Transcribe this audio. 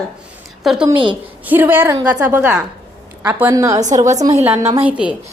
तर तुम्ही हिरव्या रंगाचा बघा, आपण सर्वच महिलांना माहिती आहे.